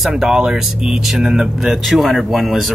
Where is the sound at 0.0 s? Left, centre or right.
Centre.